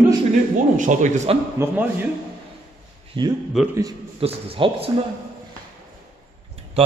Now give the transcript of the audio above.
Wunderschöne Wohnung. Schaut euch das an. Nochmal hier. Hier, wirklich. Das ist das Hauptzimmer. Da.